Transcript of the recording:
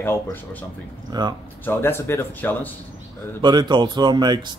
Helpers or something. Yeah. So that's a bit of a challenge. But it also makes